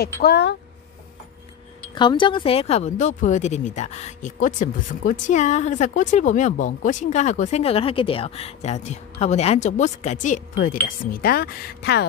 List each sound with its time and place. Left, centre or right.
0.0 s speech: left
2.0 s speech: centre; by 12.1 s left